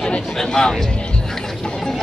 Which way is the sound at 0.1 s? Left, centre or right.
Centre.